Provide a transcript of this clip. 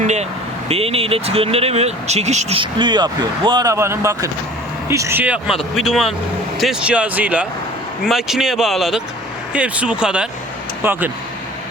Beyni ileti gönderemiyor. Çekiş düşüklüğü yapıyor. Bu arabanın bakın hiçbir şey yapmadık. Bir duman test cihazıyla makineye bağladık. Hepsi bu kadar. Bakın.